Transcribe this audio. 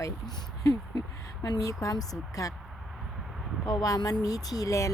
มันมีความสุขคัก เพราะว่ามันมีที่แล่น